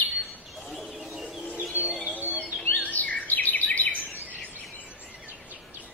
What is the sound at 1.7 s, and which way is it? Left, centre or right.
Music, right.